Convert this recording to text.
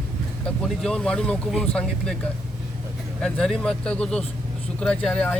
का कोणी जेवण वाढू नको म्हणून सांगितले का? या झरी मागचा जो शुक्राचार्य आहे.